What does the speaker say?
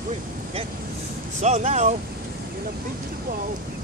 Okay? So now, I'm gonna feed you the ball.